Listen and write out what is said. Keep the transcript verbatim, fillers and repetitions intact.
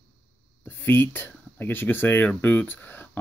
The feet, I guess you could say, or boots.